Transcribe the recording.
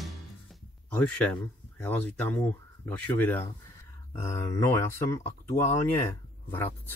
Ahoj všem, já vás vítám u dalšího videa. No, já jsem aktuálně v Hradci.